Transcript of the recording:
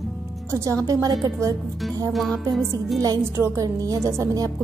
और जहाँ पे हमारा कटवर्क है वहाँ पे हमें सीधी लाइंस ड्रॉ करनी है, जैसा मैंने आपको।